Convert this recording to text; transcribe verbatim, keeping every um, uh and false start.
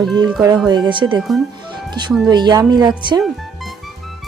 Grill করা হয়ে গেছে, দেখুন কি সুন্দর ইয়ামি লাগছে।